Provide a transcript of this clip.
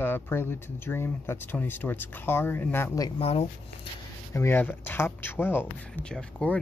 Prelude to the Dream. That's Tony Stewart's car in that late model. And we have top 12, Jeff Gordon.